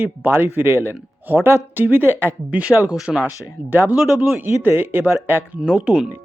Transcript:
বাড়ি ফিরে এলেন। হঠাৎ টিভিতে এক বিশাল ঘোষণা আসে, ডাব্লিউডাব্লিউইতে এবার এক নতুন